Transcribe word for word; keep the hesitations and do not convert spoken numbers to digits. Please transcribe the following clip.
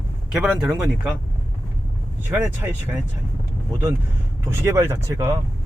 개발은 되는 거니까 시간의 차이, 시간의 차이. 모든 도시개발 자체가.